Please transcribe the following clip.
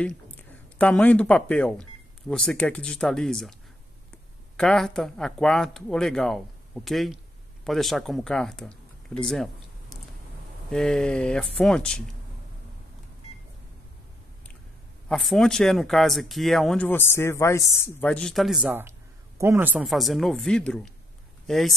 Tamanho do papel, você quer que digitaliza. Carta, A4 ou legal, ok? Pode deixar como carta, por exemplo. Fonte. A fonte é, no caso aqui, é onde você vai digitalizar. Como nós estamos fazendo no vidro, é